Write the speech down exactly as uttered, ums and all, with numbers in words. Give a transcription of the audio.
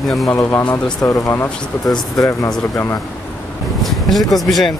Odmalowana, odrestaurowana, wszystko to jest z drewna zrobione. Jeszcze tylko zbliżeniem.